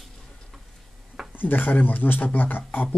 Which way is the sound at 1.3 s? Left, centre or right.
Left.